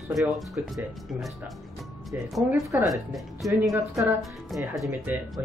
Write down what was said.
それを作ってみました。で、今月からですね、12月から始めており